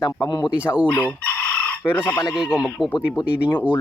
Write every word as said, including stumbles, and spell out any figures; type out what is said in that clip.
Ng pamumuti sa ulo. Pero sa palagay ko, magpuputi-puti din yung ulo.